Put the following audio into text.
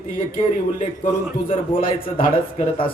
एकेरी उल्लेख करून तू जर बोलायचं धाडस करत.